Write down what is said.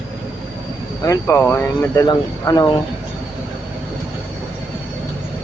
Ayun po, ay madalang ano.